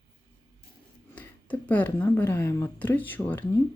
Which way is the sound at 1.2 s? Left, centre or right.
Centre.